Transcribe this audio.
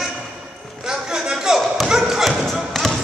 Now good, now go. Good crunch.